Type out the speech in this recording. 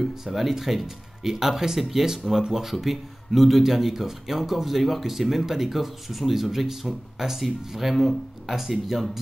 Ça va aller très vite. Et après cette pièce, on va pouvoir choper nos deux derniers coffres. Et encore, vous allez voir que c'est même pas des coffres, ce sont des objets qui sont vraiment assez bien.